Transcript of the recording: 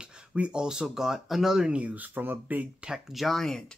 We also got another news from a big tech giant.